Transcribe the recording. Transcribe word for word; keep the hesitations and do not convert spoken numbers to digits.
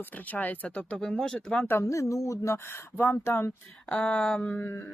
Втрачається. Тобто ви можете, вам там не нудно, вам там ем,